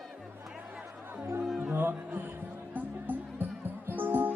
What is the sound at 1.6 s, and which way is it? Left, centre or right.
Music, right.